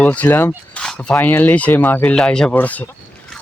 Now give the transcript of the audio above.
বলছিলাম, ফাইনালি সেই মাহফিলটা আইসা পড়ছে।